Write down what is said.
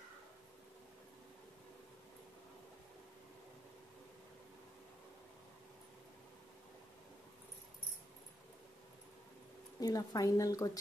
ఇలా ఫైనల్కి.